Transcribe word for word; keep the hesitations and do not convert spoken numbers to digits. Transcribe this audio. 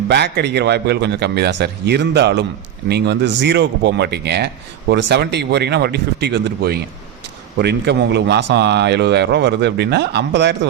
Back அடிக்கிற வாய்ப்புகள் கொஞ்சம் கம்மி தான் சார். இருந்தாலும் நீங்கள் வந்து ஜீரோவுக்கு போக மாட்டீங்க. ஒரு செவன்ட்டிக்கு போகிறீங்கன்னா மறுபடியும் ஃபிஃப்டிக்கு வந்துட்டு போவீங்க. ஒரு இன்கம் உங்களுக்கு மாதம் எழுபதாயிரரூவா வருது அப்படின்னா ஐம்பதாயிரத்துக்கு.